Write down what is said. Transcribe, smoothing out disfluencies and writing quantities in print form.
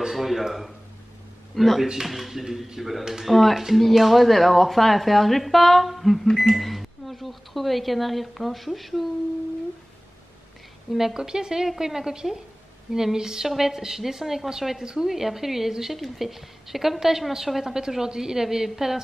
Toute façon, il y a la petite Lily qui va la réveiller. Ouais, Lily Rose, elle va avoir faim, elle va faire j'ai faim. Moi, je vous retrouve avec un arrière-plan chouchou. Il m'a copié, vous savez quoi il m'a copié? Il a mis le survêt, je suis descendue avec mon survêt et tout, et après lui il est douché puis il me fait, je fais comme toi, je mets mon survêt en fait aujourd'hui, il avait pas d'un